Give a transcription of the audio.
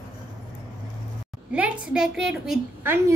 Let's decorate with